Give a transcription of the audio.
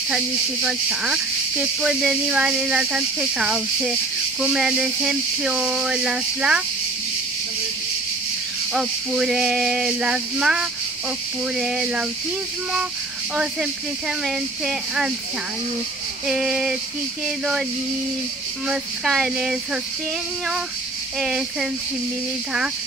Difficoltà che può derivare da tante cause, come ad esempio la SLA, oppure l'asma, oppure l'autismo o semplicemente anziani. E ti chiedo di mostrare sostegno e sensibilità.